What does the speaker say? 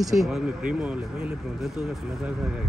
Sí. Es mi primo, le pregunté tus gasolineras.